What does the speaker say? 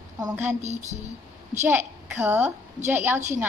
我们看第一题，Jack 和 Jack 要去哪？